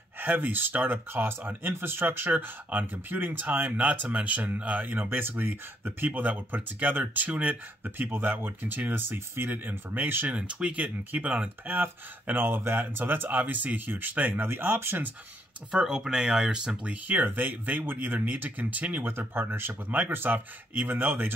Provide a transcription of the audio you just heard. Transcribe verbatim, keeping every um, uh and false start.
Heavy startup costs on infrastructure, on computing time, not to mention, uh, you know, basically the people that would put it together, tune it, the people that would continuously feed it information and tweak it and keep it on its path and all of that. And so that's obviously a huge thing. Now, the options for OpenAI are simply here. They, they would either need to continue with their partnership with Microsoft, even though they